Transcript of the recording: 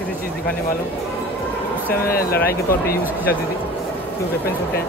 चीज़ दिखाने वाला हूँ। उस समय लड़ाई के तौर पे यूज़ की जाती थी, जो वेपन्स होते हैं।